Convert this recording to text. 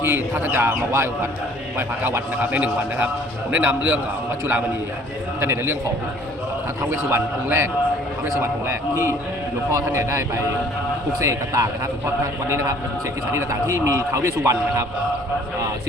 ที่ถ้าท่านจะมาไหว้วัดไหว้พระเก้าวัดนะครับในหนึ่งวันนะครับ ผมแนะนำเรื่องวัดจุฬามณีจะเน้นในเรื่องของ ท้าวเวสสุวรรณองค์แรกท้าวเวสสุวรรณองค์แรกที่หลวงพ่อท่านเนี่ยได้ไปปลุกเสกต่างๆนะครับหลวงพ่อวันนี้นะครับไปปลุกเสกที่สถานที่ต่างๆที่มีท้าวเวสสุวรรณนะครับ